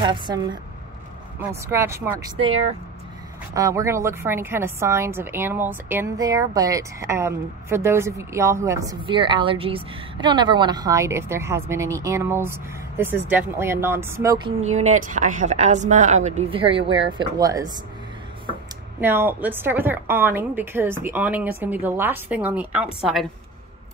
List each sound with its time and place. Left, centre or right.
0.0 s a woman's voice: centre
1.7 s a woman's voice: centre
3.5 s a woman's voice: centre
14.6 s a woman's voice: right
18.9 s a woman's voice: centre